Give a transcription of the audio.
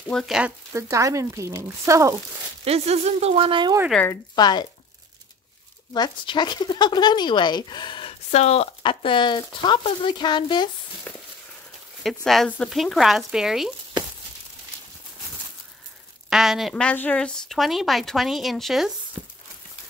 Look at the diamond painting. So this isn't the one I ordered, but let's check it out anyway. So at the top of the canvas, it says the pink raspberry, and it measures 20 by 20 inches.